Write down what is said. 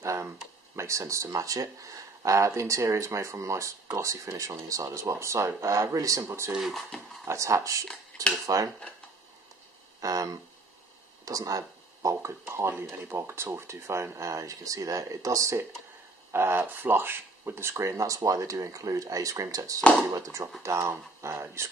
Makes sense to match it. The interior is made from a nice glossy finish on the inside as well. So really simple to attach to the phone. Doesn't add bulk, hardly any bulk at all to your phone. As you can see there, it does sit flush with the screen. That's why they do include a screen protector, so if you were to drop it down, you